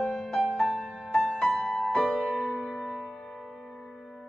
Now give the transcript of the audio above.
(no speech)